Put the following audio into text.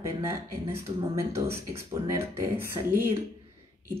Pena en estos momentos exponerte, salir y